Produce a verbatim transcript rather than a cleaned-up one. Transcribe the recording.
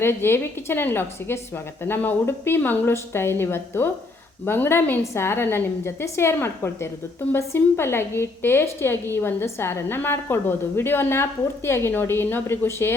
J V kitchen and ವ್ಲಾಗ್ಸಿಗೆ ಸ್ವಾಗತ. ನಮ್ಮ Udupi Mangaluru style ಇವತ್ತು ಬಂಗಡ ಮೀನು ಸಾರನ್ನು ನಿಮ್ಮ ಜೊತೆ ಶೇರ್ ಮಾಡ್ಕೊಳ್ತಾ ಇರೋದು. ತುಂಬ ಸಿಂಪಲ್ಲಾಗಿ ಟೇಸ್ಟಿಯಾಗಿ ಈ ಒಂದು ಸಾರನ್ನು ಮಾಡ್ಕೊಳ್ಬೋದು. ವಿಡಿಯೋನ ಪೂರ್ತಿಯಾಗಿ ನೋಡಿ, ಇನ್ನೊಬ್ಬರಿಗೂ ಶೇರ್.